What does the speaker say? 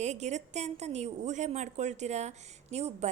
ಹೇಗಿರುತ್ತೆ ಅಂತ ನೀವು ಊಹೆ ಮಾಡ್ಕೊಳ್ತೀರಾ ನೀವು.